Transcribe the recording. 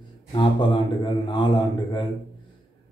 40 ஆண்டுகள், 4 ஆண்டுகள்.